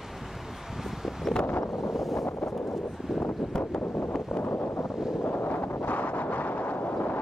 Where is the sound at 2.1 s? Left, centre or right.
Left.